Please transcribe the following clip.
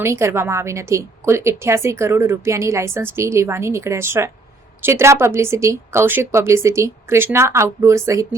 કરવામાં આવી નથી. કુલ 88 કરોડ રૂપિયાની લાયસન્સ ફી લેવાની નીકળે છે. Chitra publicity, Kaushik publicity, Krishna outdoor સહિતની.